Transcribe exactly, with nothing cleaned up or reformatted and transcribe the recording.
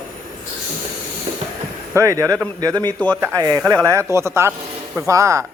เฮ้ย เดี๋ยวเดี๋ยวจะมีตัวจะเออเขาเรียกอะไรนะตัวสตาร์ทไฟฟ้า